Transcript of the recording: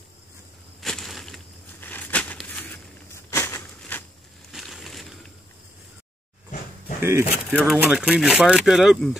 Hey, if you ever want to clean your fire pit out and